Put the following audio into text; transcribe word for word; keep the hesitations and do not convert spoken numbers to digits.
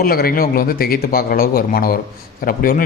ஊரில் இருக்கிறவங்களும் உங்களை வந்து திகைத்து பார்க்குற அளவுக்கு வருமானம் வரும். சார், அப்படி ஒன்றும்.